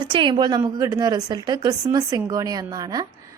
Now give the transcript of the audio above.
Search ചെയ്യുമ്പോൾ നമുക്ക് കിട്ടുന്ന റിസൾട്ട് ക്രിസ്മസ് സിങ്കോണിയം എന്നാണ്.